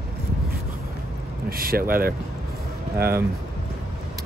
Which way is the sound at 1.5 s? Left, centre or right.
Right.